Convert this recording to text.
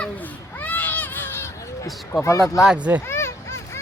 ইস, কপালটা লাগছে।